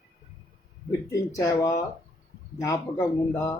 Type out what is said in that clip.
గుర్తించావా? జ్ఞాపకం ఉందా?